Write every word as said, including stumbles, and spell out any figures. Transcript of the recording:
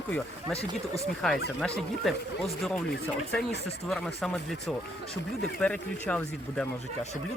Наші діти усміхаються, наші діти оздоровлюються. Оце місце створене саме для цього, щоб люди переключались від буденного життя, щоб люди.